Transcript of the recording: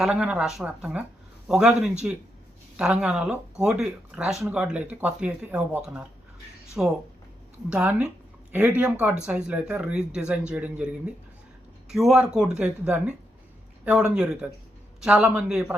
తెలంగాణ రాష్ట్ర వ్యాప్తంగా ఉగాది నుంచి తెలంగాణలో కోటి రేషన్ కార్డులు అయితే కొత్త అయితే ఇవ్వబోతున్నారు. సో దాన్ని ఏటీఎం కార్డు సైజులో అయితే రీడిజైన్ చేయడం జరిగింది. క్యూఆర్ కోడ్తో అయితే దాన్ని ఇవ్వడం జరుగుతుంది. చాలామంది.